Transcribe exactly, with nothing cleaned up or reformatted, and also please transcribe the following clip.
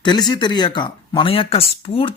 తెలిసి తెలియక మన యొక్క స్ఫూర్తి.